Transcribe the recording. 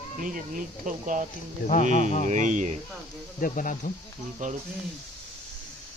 नीचे नीचे ठोका। हाँ, हाँ, हाँ, वही है। देख बना दूँ।